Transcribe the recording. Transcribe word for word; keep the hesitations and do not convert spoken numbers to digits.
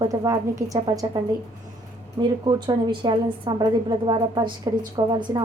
వారిని కించపరచకండి. మీరు కూర్చొని విషయాలను సంప్రదింపుల ద్వారా పరిష్కరించుకోవాల్సిన.